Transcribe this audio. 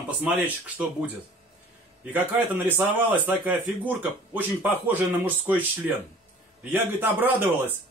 Посмотреть, что будет. И какая-то нарисовалась такая фигурка, очень похожая на мужской член. Я, говорит, обрадовалась.